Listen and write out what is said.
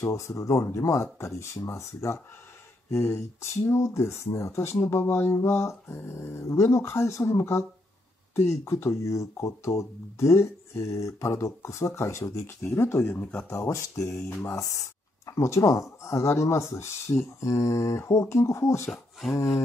張する論理もあったりしますが、一応ですね、私の場合は、上の階層に向かっていくということで、パラドックスは解消できているという見方をしています。もちろん上がりますし、ホーキング放射、